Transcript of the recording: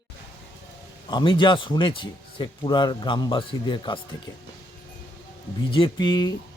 আমি যা শুনেছি শেখপুরার গ্রামবাসীদের কাছ থেকে, বিজেপি